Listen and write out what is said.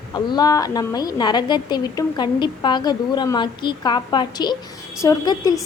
அல்லாஹ் நம்மை நரகத்தை விட்டும் கண்டிப்பாக தூரமாக்கி காப்பாற்றி சொர்க்கத்தில்.